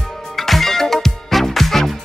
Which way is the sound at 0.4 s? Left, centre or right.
Centre.